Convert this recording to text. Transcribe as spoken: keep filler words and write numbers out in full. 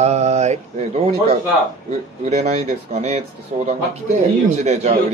ーい。で、どうにかう売れないですかねっつって相談が来て、うちでじゃあ売り